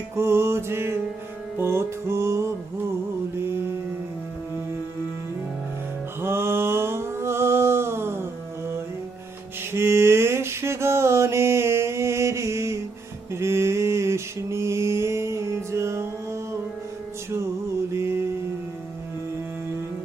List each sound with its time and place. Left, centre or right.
0.2 s music: right
3.3 s mantra: right
6.2 s a sound: right
9.7 s mantra: right
17.9 s mantra: right